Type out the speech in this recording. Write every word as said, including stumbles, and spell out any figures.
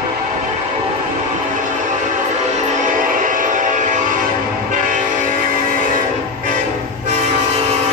(no speech)